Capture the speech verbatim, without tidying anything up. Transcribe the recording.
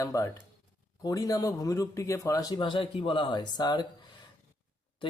Lambert. কড়ি নামক ভূমিরূপটিকে ফরাসি ভাষায় কি বলা হয়? সার্ক। তো।